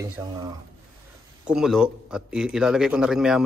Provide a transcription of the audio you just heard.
Siyang kumulo at ilalagay ko na rin maya.